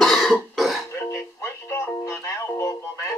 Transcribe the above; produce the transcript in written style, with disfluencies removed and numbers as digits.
Perché questo non è un buon momento.